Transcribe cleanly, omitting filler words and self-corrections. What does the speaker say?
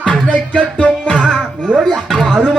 அழைக்கட்டுமா? ஓடியா. அரும.